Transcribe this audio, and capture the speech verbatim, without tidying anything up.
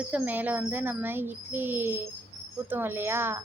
அதுக்கு மேலே வந்து நம்ம இட்லி ஊற்றுவோம் இல்லையா?